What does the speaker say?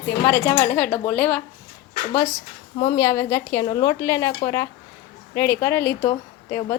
તે મારે જવાનું હે ડબ્બો લેવા. તો બસ મમ્મી આવે ગાંઠિયાનો લોટ લેના કોરા રેડી કરી લીધો તે.